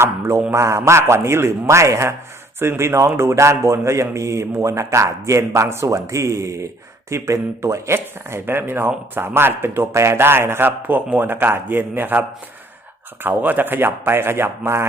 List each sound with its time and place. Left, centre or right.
0.0 s speech: right
13.2 s speech: right